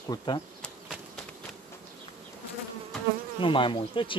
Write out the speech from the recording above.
Scută. Nu mai multe,